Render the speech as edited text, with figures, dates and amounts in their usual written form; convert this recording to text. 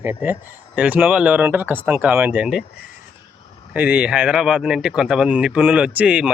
అయితే తెలిసిన వాళ్ళు ఎవరు ఉంటారో ఖచ్చితంగా కామెంట్ చేయండి. ఇది హైదరాబాద్ నుండి కొంతమంది నిపుణులు వచ్చి.